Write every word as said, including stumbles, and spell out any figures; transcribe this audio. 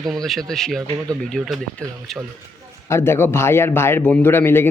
তোমাদের সাথে শেয়ার করবো, তো ভিডিওটা দেখতে থাকো, চলো। আর দেখো ভাই আর ভাইয়ের বন্ধুরা মিলে।